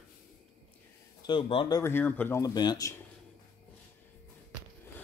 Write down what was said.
So brought it over here and put it on the bench.